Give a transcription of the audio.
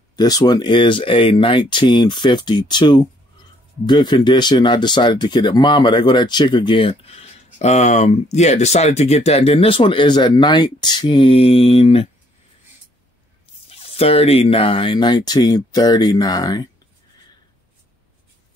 This one is a 1952. Good condition. I decided to get it. Mama, there go that chick again. Yeah, decided to get that. And then this one is a 1939. 1939.